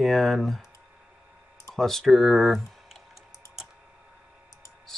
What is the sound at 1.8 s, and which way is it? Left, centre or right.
Speech, centre.